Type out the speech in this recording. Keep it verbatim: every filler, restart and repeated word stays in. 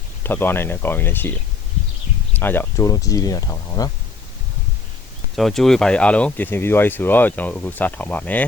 ထွက်သွားနိုင်တဲ့ကောင်ကြီးလည်းရှိတယ်။အဲဒါကြောင့်ကြိုးလုံးကြီးကြီးလေးနဲ့ထောင်တာပေါ့နော်။ကျွန်တော်ကြိုးတွေဘာတွေအားလုံးပြင်ဆင်ပြီးသွားပြီဆိုတော့ကျွန်တော်အခုစထောင်ပါမယ်။